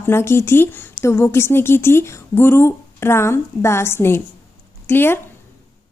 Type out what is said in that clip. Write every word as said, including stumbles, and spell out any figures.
की थी, तो वो किसने की थी? गुरु रामदास ने। क्लियर।